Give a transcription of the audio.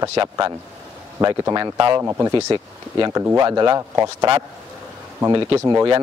Persiapkan, baik itu mental maupun fisik. Yang kedua adalah Kostrad memiliki semboyan